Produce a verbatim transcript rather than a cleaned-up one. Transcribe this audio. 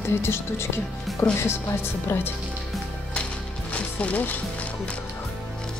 Эти штучки кровь из пальца брать. Представляешь, сколько их?